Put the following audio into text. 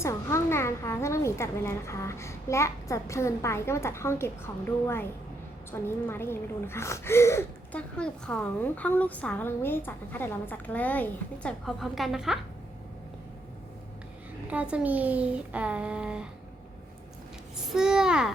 ส่วนห้องน้ำนะคะซึ่งน้องหมีจัดไว้แล้วนะคะ และจัดเพลินไปก็มาจัดห้องเก็บของด้วย ส่วนนี้มันมาได้ยังไงไม่รู้นะคะ จัดห้องเก็บของห้องลูกสาวกำลังไม่ได้จัดนะคะเดี๋ยวเรามาจัดกันเลยไม่จัดพร้อมๆกันนะคะ เราจะมี เสื้อ